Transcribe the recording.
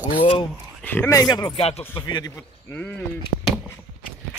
Wow. E me mi ha bloccato sto figlio di puttana.